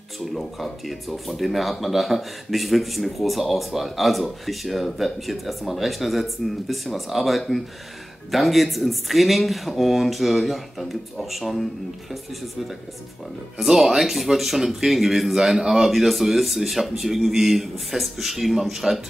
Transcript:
Zur Low Carb Diät. So, von dem her hat man da nicht wirklich eine große Auswahl. Also, ich werde mich jetzt erst einmal an den Rechner setzen, ein bisschen was arbeiten. Dann geht's ins Training und ja, dann gibt's auch schon ein köstliches Mittagessen, Freunde. So, eigentlich wollte ich schon im Training gewesen sein, aber wie das so ist, ich habe mich irgendwie festgeschrieben am Schreibtisch.